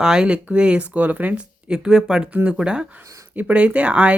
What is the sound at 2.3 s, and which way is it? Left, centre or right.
Speech, right.